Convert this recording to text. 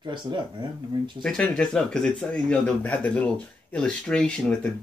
Dress it up, man. I mean, just... They try to dress it up because it's, you know, they'll have the little illustration with the